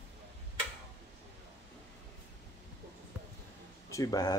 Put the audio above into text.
Too bad.